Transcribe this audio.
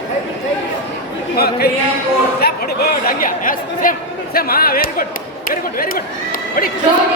ಕೈ ಕ್ಲಾಪ್ ಹೊಡಿ. ಗುಡ್, ಹಂಗೆ. S, same same. ಹಾಂ, very good, very good, very good. ಹೊಡಿ.